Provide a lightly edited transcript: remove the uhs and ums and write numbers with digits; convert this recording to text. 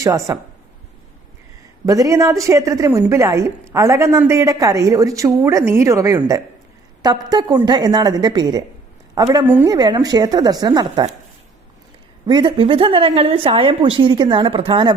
വിശ്വാസം. ബദരീനാഥ് ക്ഷേത്രത്തിന് മുൻപിലായി അളകനന്ദയുടെ കരയിൽ ഒരു ചൂട് നീരുറവയുണ്ട്. തപ്തകുണ്ഡ എന്നാണ് അതിന്റെ പേര്. അവിടെ മുങ്ങി വേണം ക്ഷേത്ര ദർശനം നടത്താൻ. വിവിധ നിറങ്ങളിൽ ചായം പൂശിയിരിക്കുന്നതാണ് പ്രധാന.